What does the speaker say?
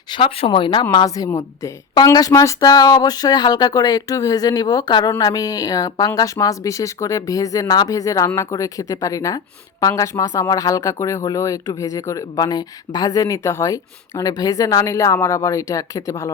সব সময় না, মাঝে মধ্যে। পাঙ্গাস মাছটা অবশ্যই হালকা করে একটু ভেজে নিব, কারণ আমি পাঙ্গাস মাছ বিশেষ করে ভেজে না ভেজে রান্না করে খেতে পারি না। পাঙ্গাস মাছ আমার হালকা করে হলেও একটু ভেজে করে মানে ভেজে নিতে হয়, মানে ভেজে না নিলে আমার আবার এটা খেতে ভালো।